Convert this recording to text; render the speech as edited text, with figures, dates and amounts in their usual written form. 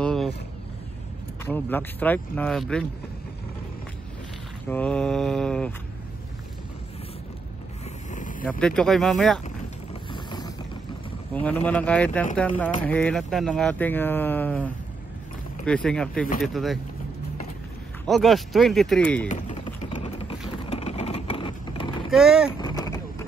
Oh, black stripe na bream. So i-update ko kayo mamaya kung ano man ang kahit natin, hihinatnan ng ating fishing activity today. August 23. Okay.